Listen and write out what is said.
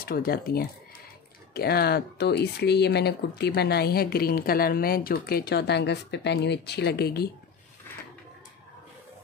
हो जाती हैं। तो इसलिए ये मैंने कुर्ती बनाई है ग्रीन कलर में, जो कि 14 अगस्त पे पहनी हुई अच्छी लगेगी।